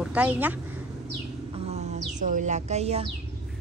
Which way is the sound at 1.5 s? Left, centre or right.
Centre.